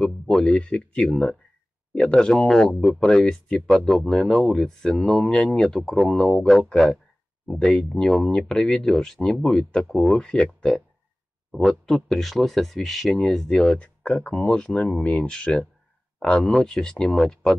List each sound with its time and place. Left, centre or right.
0.0 s speech: centre
6.7 s speech: centre
11.9 s speech: centre